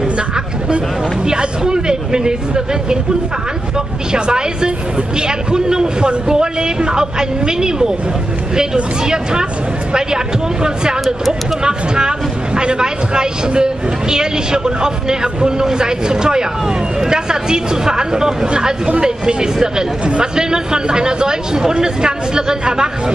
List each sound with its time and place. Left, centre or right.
1.2 s speech: centre
9.0 s speech: centre